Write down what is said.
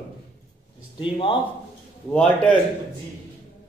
Stream of water.